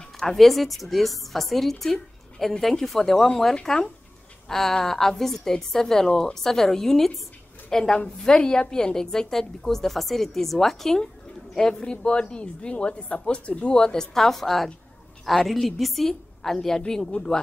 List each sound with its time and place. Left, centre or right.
0.2 s a woman's voice: centre